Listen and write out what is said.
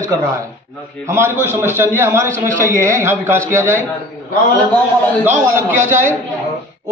कर रहा है। हमारी कोई समस्या नहीं है, हमारी समस्या ये है यहाँ विकास किया जाए, गाँव अलग किया जाए।